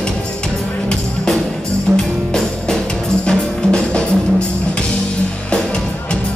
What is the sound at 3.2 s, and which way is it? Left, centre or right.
Music, centre.